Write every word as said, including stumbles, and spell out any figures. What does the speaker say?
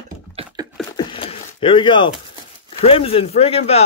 Here we go. Crimson friggin' Vow.